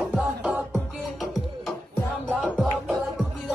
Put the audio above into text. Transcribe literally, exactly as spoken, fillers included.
La, la, cookie. Ferme la porte à la cookie.